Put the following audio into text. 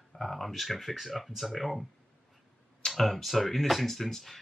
I'm just going to fix it up and sell it on. So in this instance,